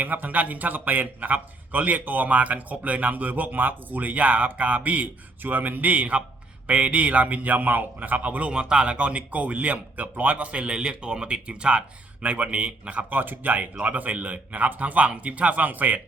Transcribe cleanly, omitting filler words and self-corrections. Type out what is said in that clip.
ครับทางด้านทีมชาติสเปนนะครับก็เรียกตัวมากันครบเลยนำโดยพวกมาร์คคูคูเรย่าครับกาบี้ชัวเมนดี้ครับเปดี้ลามินยาเมานะครับอัลวาโรมาต้าแล้วก็นิโก้วิลเลียมเกือบ100%เลยเรียกตัวมาติดทีมชาติในวันนี้นะครับก็ชุดใหญ่ 100%เลยนะครับทั้งฝั่งทีมชาติฝรั่งเศส